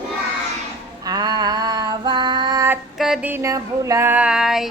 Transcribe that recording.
આ વાત કદી ન ભૂલાય.